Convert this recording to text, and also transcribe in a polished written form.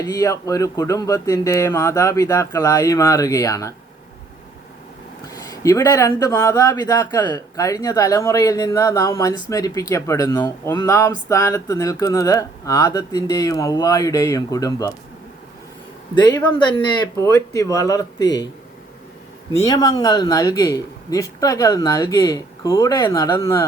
വലിയ ഒരു കുടുംബത്തിന്റെ മാതാപിതാക്കളായി മാറുകയാണ്. ഇവിടെ രണ്ട് മാതാപിതാക്കൾ കഴിഞ്ഞ തലമുറയിൽ നിന്ന് നാം അനുസ്മരിപ്പിക്കപ്പെടുന്നു. ഒന്നാം സ്ഥാനത്ത് നിൽക്കുന്നത് ആദത്തിന്റെയും ഹവ്വായുടെയും കുടുംബം. ദൈവം തന്നെ പോറ്റി വളർത്തി, നിയമങ്ങൾ നൽകി, നിഷ്ഠകൾ നൽകി, കൂടെ നടന്ന്.